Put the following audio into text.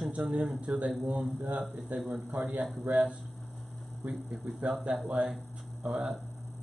On them until they warmed up, if they were in cardiac arrest, if we felt that way, all right.